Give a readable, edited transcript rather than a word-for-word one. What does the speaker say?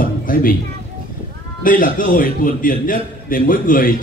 Thái Bình. Đây là cơ hội thuận tiện nhất để mỗi người.